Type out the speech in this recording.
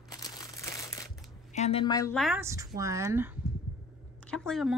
And then my last one, I can't believe I'm